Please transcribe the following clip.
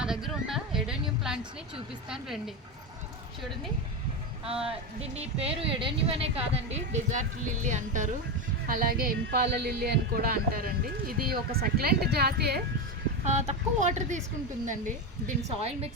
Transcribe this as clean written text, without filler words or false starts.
నా దగ్గర ఉన్న ఎడోనియం ప్లాంట్స్ని చూపిస్తాను రండి. చూడండి, దీన్ని పేరు ఎడోనియం అనే కాదండి, డిజర్ట్ లిల్లీ అంటారు, అలాగే ఇంపాల లిల్లీ అని కూడా అంటారండి. ఇది ఒక సక్లెంట్ జాతియే, తక్కువ వాటర్ తీసుకుంటుందండి. దీని సాయిల్ మిక్స్.